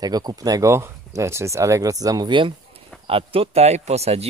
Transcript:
Tego kupnego, znaczy z Allegro co zamówiłem. A tutaj posadziłem.